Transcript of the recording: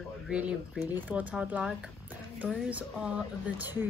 Really, really thought I'd like. Those are the two.